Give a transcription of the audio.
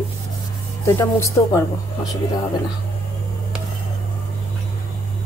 তো এটা মুছতেও পারবো, অসুবিধা হবে না।